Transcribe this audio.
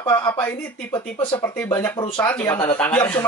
Apa ini tipe-tipe seperti banyak perusahaan yang cuma